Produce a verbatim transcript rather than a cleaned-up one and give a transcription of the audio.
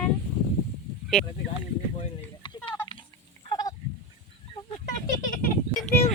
காலி போய் நினைக்கிறேன்.